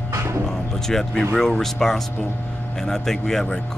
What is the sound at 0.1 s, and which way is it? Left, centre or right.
Music, right.